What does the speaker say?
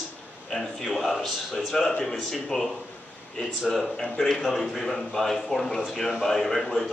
and a few others. So it's relatively simple. It's empirically driven by formulas given by regulator.